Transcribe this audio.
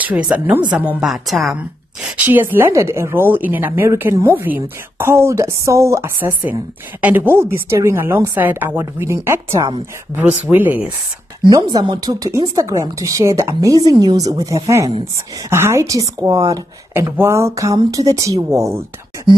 Actress Nomzamo Mbatha. She has landed a role in an American movie called Soul Assassin and will be starring alongside award-winning actor Bruce Willis. Nomzamo took to Instagram to share the amazing news with her fans. Hi T Squad and welcome to the T World.